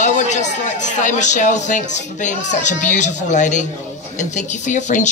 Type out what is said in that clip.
I would just like to say, Michelle, thanks for being such a beautiful lady, and thank you for your friendship.